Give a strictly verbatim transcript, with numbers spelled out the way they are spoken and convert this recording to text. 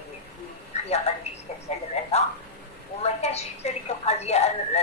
الخياطة اللي مشيت كنتعلم عندها، وما كانش حتى ديك القضية.